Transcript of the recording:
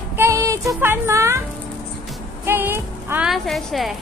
可以吃饭吗？可以啊，谢谢。